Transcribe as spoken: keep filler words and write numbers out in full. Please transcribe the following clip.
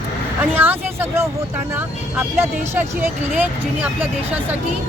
आणि आज हे सगळं होताना आपल्या देशाची एक लेक, जिने आपल्या देशासाठी.